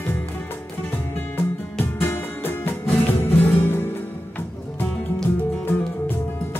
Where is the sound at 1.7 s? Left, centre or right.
Left.